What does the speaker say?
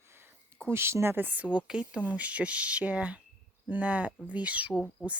Кущ невисокий, тому що ще не ввійшов у